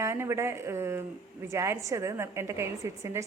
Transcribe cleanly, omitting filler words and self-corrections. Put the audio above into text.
ഞാനിവിടെ വിചാരിച്ചത് എന്റെ കയ്യിൽ സ്വിറ്റ്സിന്റെ